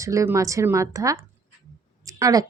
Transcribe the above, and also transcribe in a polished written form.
আসলে মাছের মাথা আর।